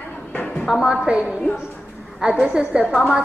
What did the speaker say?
Farmer trainings. This is the farmer.